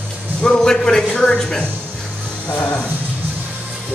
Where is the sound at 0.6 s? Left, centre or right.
Centre.